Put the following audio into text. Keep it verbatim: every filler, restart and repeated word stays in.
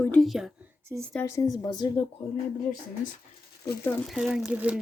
Koyduk ya. Siz isterseniz buzzer da koymayabilirsiniz. Buradan herhangi bir